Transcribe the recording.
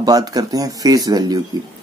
बात करते हैं फेस वैल्यू की।